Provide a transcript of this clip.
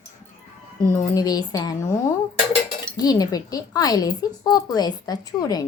నూనె వేసాను, గిన్నె పెట్టి ఆయిల్ వేసి పోపు వేస్తా చూడండి.